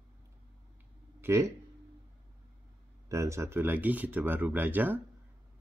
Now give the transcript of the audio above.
Okey. Dan satu lagi kita baru belajar.